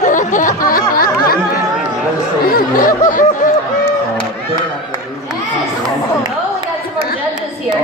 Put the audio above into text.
Oh, we got some more judges here.